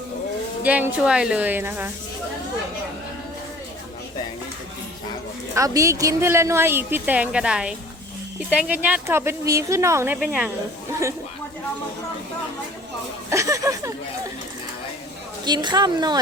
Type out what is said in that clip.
แย่งช่วยเลยนะคะ แตงนี่จะกินช้ากว่าพี่ เอาบีกินทีละหน่วยอีกพี่แตงก็ได้ พี่แตงก็ยัดเขาเป็นวีคือน้องเนี่ยเป็นอย่าง กินข้ามหน่อย